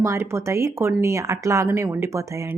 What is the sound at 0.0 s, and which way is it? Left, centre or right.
Speech, right.